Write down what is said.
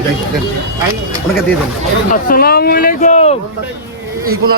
ওনাকে দিয়ে দেন। আসসালামু আলাইকুম। এইগুলো।